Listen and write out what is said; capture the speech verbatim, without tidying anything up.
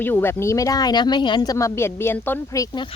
อยู่แบบนี้ไม่ได้นะ ไม่งั้นจะมาเบียดเบียนต้นพริกนะคะ